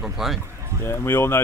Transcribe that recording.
On playing. Yeah, and we all know